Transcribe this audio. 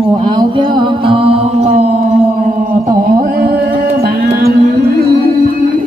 Au bióc tong ꞌcọ tó bam.